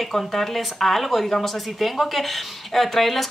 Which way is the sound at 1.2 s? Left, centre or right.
Centre.